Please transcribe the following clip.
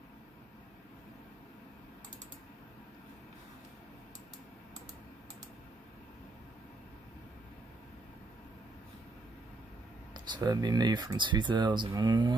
So that'd be me from 2001.